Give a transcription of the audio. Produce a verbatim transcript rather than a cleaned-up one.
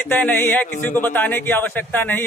तय नहीं है, किसी को बताने की आवश्यकता नहीं।